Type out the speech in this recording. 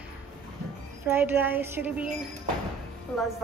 Fried rice, chili bean, lasagna.